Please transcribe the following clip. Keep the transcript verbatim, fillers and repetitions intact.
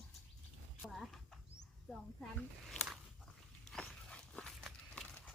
สองชั้น